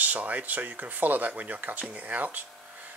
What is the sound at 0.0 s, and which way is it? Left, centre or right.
Speech, right.